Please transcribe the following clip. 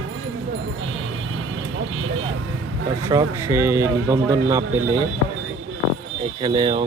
দর্শক, সে নিবন্ধন না পেলে এখানে।